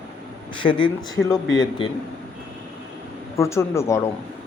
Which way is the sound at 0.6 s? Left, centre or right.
Left.